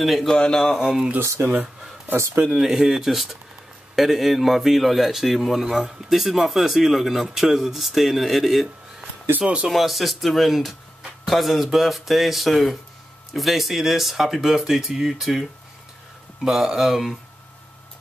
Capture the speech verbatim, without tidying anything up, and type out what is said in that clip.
It going out, I'm just gonna, I'm spending it here just editing my vlog. Actually, one of my, this is my first vlog and I've chosen to stay in and edit it. It's also my sister and cousin's birthday, so if they see this, happy birthday to you too. But um.